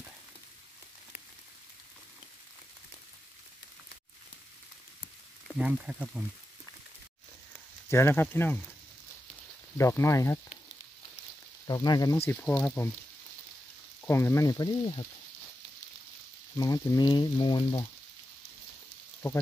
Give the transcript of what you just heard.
งามคักครับผม เจอแล้วครับพี่น้อง ดอกน้อยครับ ดอกน้อยกำลังสิโผล่ครับผม โค้งขึ้นมานี่พอดีครับ มันจะมีมูลบ่ ปก